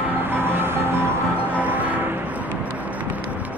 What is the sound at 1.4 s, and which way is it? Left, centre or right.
Music, right.